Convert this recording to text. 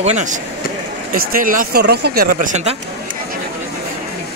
Buenas. ¿Este lazo rojo que representa?